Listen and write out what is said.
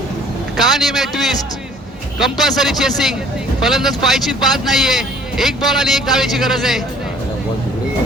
कहाणी में twist, compulsory chasing. फलंदाज पायचीत बाद नाहीये. एक बॉल आणि एक धावेची गरज आहे.